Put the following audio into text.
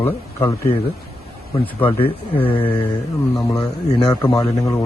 Collect ചെയ്ത് municipality നമ്മൾ inert മാലിന്യങ്ങൾ.